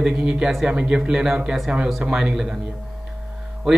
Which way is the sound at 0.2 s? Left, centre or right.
Centre.